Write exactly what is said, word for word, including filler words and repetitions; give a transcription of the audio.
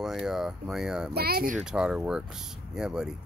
My uh, my uh, my teeter-totter works. Yeah, buddy.